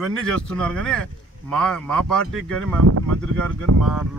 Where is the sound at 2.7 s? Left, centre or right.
Right.